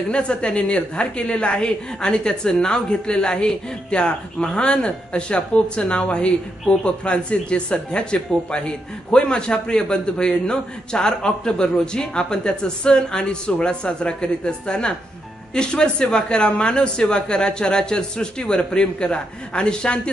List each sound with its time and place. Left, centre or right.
0.1 s speech: left